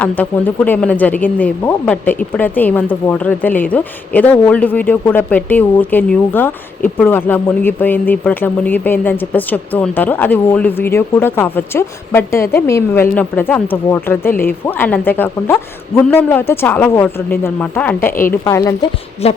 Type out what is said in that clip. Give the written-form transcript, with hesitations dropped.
అంతకుముందు కూడా ఏమైనా జరిగిందేమో, బట్ ఇప్పుడైతే ఏమంత వాటర్ అయితే లేదు. ఏదో ఓల్డ్ వీడియో కూడా పెట్టి ఊరికే న్యూగా ఇప్పుడు అట్లా మునిగిపోయింది, ఇప్పుడు అట్లా మునిగిపోయింది అని చెప్పేసి చెప్తూ ఉంటారు. అది ఓల్డ్ వీడియో కూడా కావచ్చు. బట్ అయితే మేము వెళ్ళినప్పుడు అయితే అంత వాటర్ అయితే లేవు. అండ్ అంతేకాకుండా గుండంలో అయితే చాలా వాటర్ ఉండింది అనమాట. అంటే ఏడుపాయలు అంటే ఇట్లా.